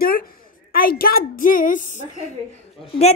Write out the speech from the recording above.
I got this. Then.